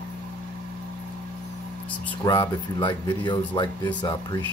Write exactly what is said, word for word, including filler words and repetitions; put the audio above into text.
Subscribe if you like videos like this. I appreciate